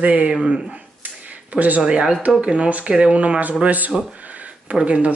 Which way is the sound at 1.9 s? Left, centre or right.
Right.